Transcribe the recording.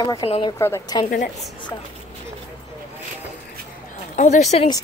Camera can only record like 10 minutes, so. Oh, they're sitting.